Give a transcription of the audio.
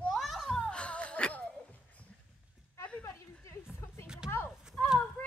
Whoa! Everybody was doing something to help. Oh,